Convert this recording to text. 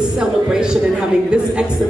Celebration and having this exhibition.